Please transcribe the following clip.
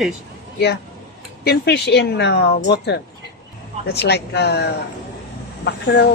Fish. Yeah. Tin fish in water. That's like mackerel.